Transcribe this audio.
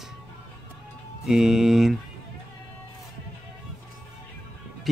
In.